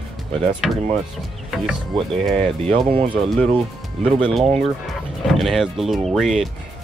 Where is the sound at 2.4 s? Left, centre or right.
Centre.